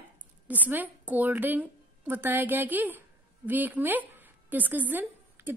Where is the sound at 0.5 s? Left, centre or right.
Right.